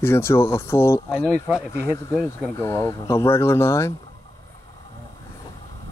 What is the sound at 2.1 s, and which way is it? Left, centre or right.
Speech, centre.